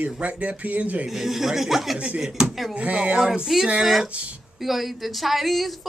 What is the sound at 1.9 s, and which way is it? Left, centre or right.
Speech, right.